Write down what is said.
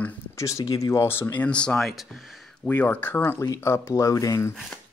Just to give you all some insight, we are currently uploading